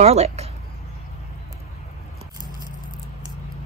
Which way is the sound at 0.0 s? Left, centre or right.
Right.